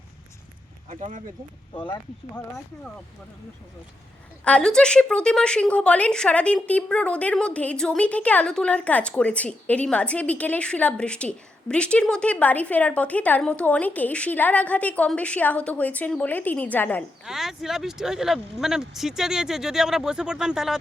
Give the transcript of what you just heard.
আটানা পেতো তলা কিছু ভালো আছে, অপরে সব আছে। আলু চাষি প্রতিমা সিংহ বলেন, সারাদিন তীব্র রোদের মধ্যেই জমি থেকে আলু তোলার কাজ করেছি। এরই মাঝে বিকেলে শিলাবৃষ্টি। বৃষ্টির মধ্যে বাড়ি ফেরার পথে তার মতো অনেকেই শিলার আঘাতে কম বেশি আহত হয়েছেন বলে তিনি জানান। হ্যাঁ, শিলাবৃষ্টি হয়েছিল, মানে ছিচে দিয়েছে। যদি আমরা বসে পড়তাম তাহলে।